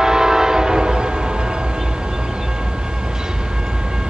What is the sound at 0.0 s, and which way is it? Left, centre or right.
Train horn, centre.